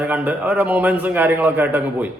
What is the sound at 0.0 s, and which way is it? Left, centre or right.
A man's voice, centre.